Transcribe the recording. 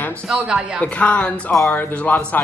Oh God, yeah. The cons are there's a lot of side